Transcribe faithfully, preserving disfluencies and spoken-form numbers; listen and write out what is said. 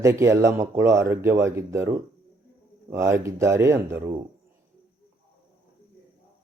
ಸದ್ಯಕ್ಕೆ ಎಲ್ಲ ಮಕ್ಕಳು ಆರೋಗ್ಯವಾಗಿದ್ದರು ಆಗಿದ್ದಾರೆ ಎಂದರು.